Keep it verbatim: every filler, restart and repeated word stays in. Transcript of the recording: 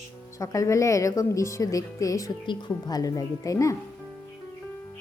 সকালবেলা এরকম দৃশ্য দেখতে সত্যি খুব ভালো লাগে, তাই না?